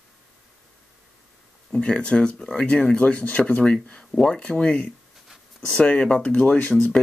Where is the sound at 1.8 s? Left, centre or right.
Centre.